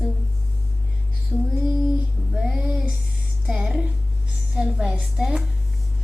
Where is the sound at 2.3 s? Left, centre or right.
Right.